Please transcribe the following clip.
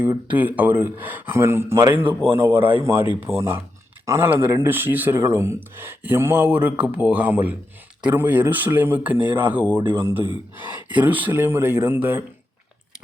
விட்டு அவன் மறைந்து போனவராய் மாறி போனார். ஆனால் அந்த ரெண்டு சீசர்களும் எம்மாவூருக்கு போகாமல் திரும்ப எருசலேமுக்கு நேராக ஓடி வந்து எருசலேமில் இருந்த